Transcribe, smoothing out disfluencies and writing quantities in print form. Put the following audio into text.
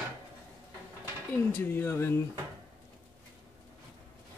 Into the oven.